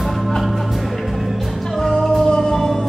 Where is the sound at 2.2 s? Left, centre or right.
Left.